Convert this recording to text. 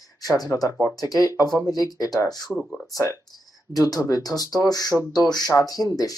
স্বাধীনতার পর থেকেই আওয়ামী লীগ এটা শুরু করেছে। যুদ্ধবিধ্বস্ত সদ্য স্বাধীন দেশে।